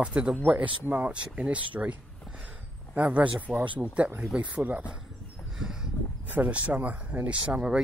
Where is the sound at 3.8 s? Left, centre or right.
Right.